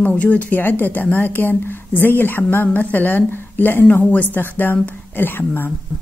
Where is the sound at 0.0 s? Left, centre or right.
Left.